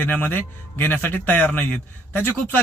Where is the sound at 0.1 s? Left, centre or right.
Left.